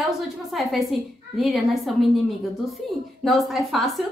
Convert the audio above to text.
Os últimos sair, foi assim, Lilian, nós somos inimigos do fim. Não sai fácil.